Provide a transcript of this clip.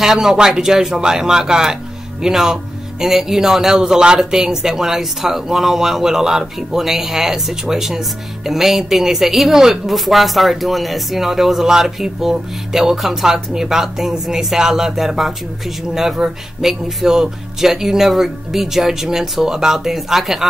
Have no right to judge nobody. I'm not God, you know. And then, you know, and there was a lot of things that when I used to talk one-on-one with a lot of people and they had situations, the main thing they said, even before I started doing this, you know, there was a lot of people that would come talk to me about things and they say, I love that about you because you never make me feel, you never be judgmental about things. I can